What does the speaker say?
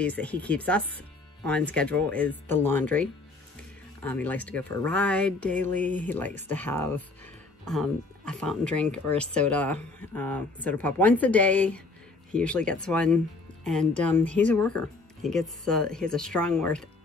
That he keeps us on schedule is the laundry. He likes to go for a ride daily. He likes to have a fountain drink or a soda pop once a day. He usually gets one, and he's a worker. He has a strong work